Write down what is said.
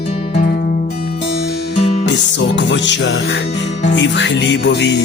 Пісок в очах і в хлібові.